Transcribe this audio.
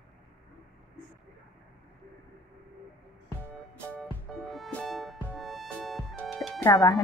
Trabajen.